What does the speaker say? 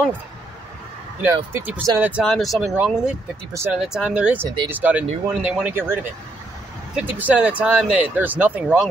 With it. You know, 50% of the time there's something wrong with it. 50% of the time there isn't. They just got a new one and they want to get rid of it. 50% of the time that there's nothing wrong.